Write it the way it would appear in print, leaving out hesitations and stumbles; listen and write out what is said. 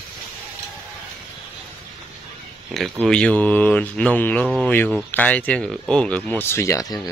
Nkawd kuj yug noog los yug qaib thiab, nkawd muaj txhua yam thiab.